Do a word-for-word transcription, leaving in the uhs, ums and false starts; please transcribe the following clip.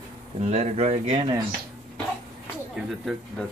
Then let it dry again and give the, the.